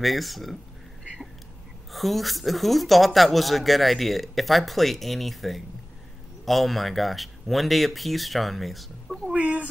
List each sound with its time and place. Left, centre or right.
0.0 s speech: centre
1.9 s speech: centre
9.3 s speech: centre